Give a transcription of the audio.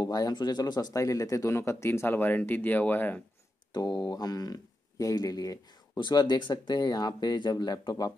भाई हम सोचे चलो सस्ता ही ले लेते, दोनों का 3 साल वारंटी दिया हुआ है तो हम यही ले लिए। उसके बाद देख सकते हैं यहाँ पे जब लैपटॉप आप।